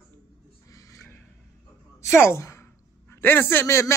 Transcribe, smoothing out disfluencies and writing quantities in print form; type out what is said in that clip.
So, they done sent me a